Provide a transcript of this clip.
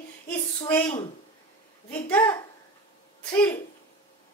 Is swaying with the thrill.